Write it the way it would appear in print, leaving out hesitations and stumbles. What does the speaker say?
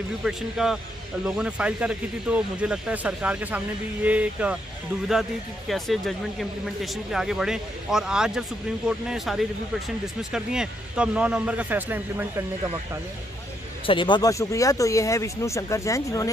Review petition का लोगों ने फाइल कर रखी थी, तो मुझे लगता है सरकार के सामने भी ये एक दुविधा थी कि कैसे जजमेंट के इम्प्लीमेंटेशन के लिए आगे बढ़ें। और आज जब सुप्रीम कोर्ट ने सारी review petition dismiss कर दी हैं, तो अब 9 नवंबर का फैसला इम्प्लीमेंट करने का वक्त आ गया। चलिए, बहुत बहुत शुक्रिया। तो ये है विष्णु शंकर जैन, जिन्होंने।